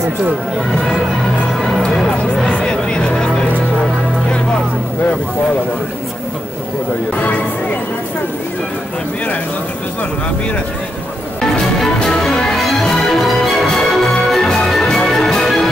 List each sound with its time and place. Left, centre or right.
2.0 s music: centre
11.4 s music: centre